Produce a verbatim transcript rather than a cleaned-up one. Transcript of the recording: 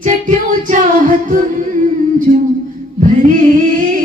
चटियूं चाहतुनि जूं भरे।